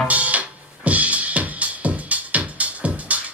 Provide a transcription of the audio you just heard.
(no speech)